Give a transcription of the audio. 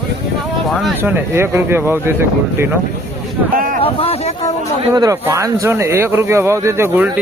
501 રૂપિયા ભાવ થયો છે ગુલટીનો. તો મિત્રો, 501 રૂપિયા ભાવ થયો છે ગુલટી.